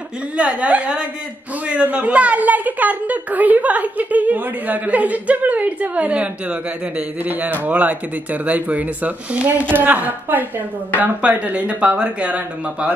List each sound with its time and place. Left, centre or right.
0.4 s a woman's voice: right